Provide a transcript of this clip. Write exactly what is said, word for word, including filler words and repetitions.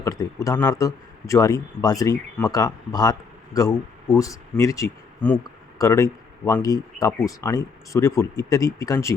करते. उदाहरणार्थ ज्वारी, बाजरी, मका, भात, गहू, ऊस, मिरची, मूग, करडई, वांगी, कापूस आणि सूर्यफूल इत्यादी पिकांची.